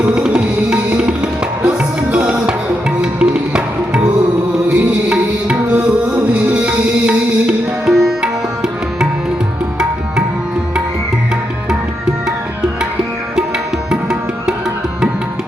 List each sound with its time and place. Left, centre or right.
0.2 s music: centre
7.9 s music: centre
13.9 s music: centre